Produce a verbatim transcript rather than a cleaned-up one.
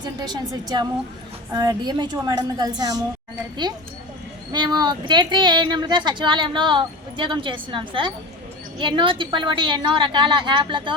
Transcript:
Presentations ఇచ్చాము, DMHO మేడంని కలిసాము. అందరికీ మేము గ్రేడ్ త్రీ ఏఎన్ఎంలుగా సచివాలయంలో ఉద్యోగం చేస్తున్నాం సార్. ఎన్నో తిప్పలు పడి, ఎన్నో రకాల యాప్లతో.